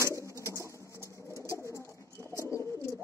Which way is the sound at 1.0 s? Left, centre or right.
Left.